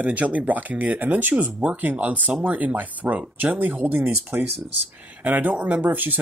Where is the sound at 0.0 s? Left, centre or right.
Right.